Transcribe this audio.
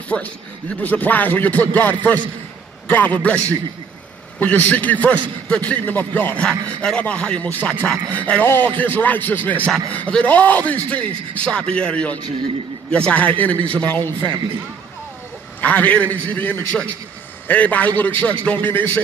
First. You'd be surprised when you put God first, God will bless you. When you seek ye first the kingdom of God and all his righteousness, then all these things shall be added unto you. Yes, I had enemies in my own family. I have enemies even in the church. Everybody who go to church don't mean they say.